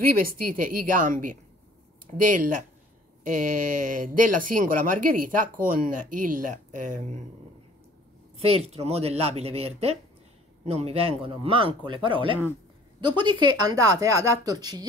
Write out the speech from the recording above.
Rivestite i gambi della singola margherita con il feltro modellabile verde, non mi vengono manco le parole. Dopodiché andate ad attorcigliare.